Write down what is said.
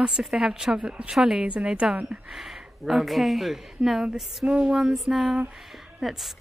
Asked if they have trolleys and they don't. Round ones Okay, too. no, the small ones now. Let's